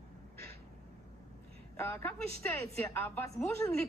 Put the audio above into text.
Как вы считаете, а возможен ли